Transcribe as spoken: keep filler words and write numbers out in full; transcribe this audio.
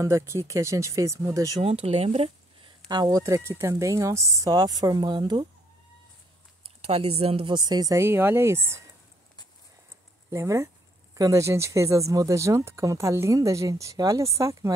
Aqui que a gente fez muda junto, lembra? A outra aqui também, ó, só formando. Atualizando vocês aí, olha isso. Lembra? Quando a gente fez as mudas junto, como tá linda, gente. Olha só que maravilha.